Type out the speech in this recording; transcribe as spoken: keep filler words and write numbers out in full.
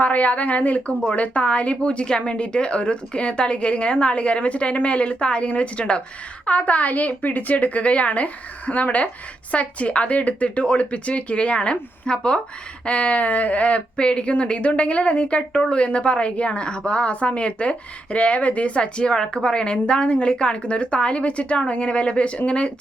പറയാതെ അങ്ങനെ നിൽക്കുമ്പോൾ താലി പൂജിക്കാൻ വേണ്ടിയിട്ട് ഒരു തളികയിൽ ഇങ്ങനെ നാളികേരം വെച്ചിട്ട് അതിന്റെ മേലിൽ താലി ഇങ്ങനെ വെച്ചിട്ടുണ്ടാവും. ആ താലി പിടിച്ചെടുക്കുകയാണ് നമ്മുടെ സച്ചി. അതെടുത്തിട്ട് ഒളിപ്പിച്ച് വെക്കുകയാണ്. അപ്പോൾ പേടിക്കുന്നുണ്ട്, ഇതുണ്ടെങ്കിലല്ലേ നീ കെട്ടുള്ളൂ എന്ന് പറയുകയാണ്. അപ്പോൾ ആ സമയത്ത് രേവതി സച്ചി വഴക്ക് പറയണം, എന്താണ് നിങ്ങൾ ഈ കാണിക്കുന്നത്, ഒരു താലി വെച്ചിട്ടാണോ ഇങ്ങനെ വില പേശ ഇങ്ങനെ?